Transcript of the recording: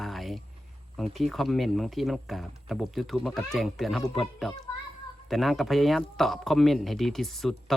ายๆ บางทีคอมเมนต์ บางทีมันก็ระบบยูทูบมันก็แจ้งเตือนเฮาบ่เบิดดอก แต่นางก็พยายามตอบคอมเมนต์ให้ดีที่สุด ต